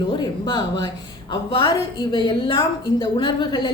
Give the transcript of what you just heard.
எம்பாவாய். அவ்வாறு இவையெல்லாம் இந்த உணர்வுகள்.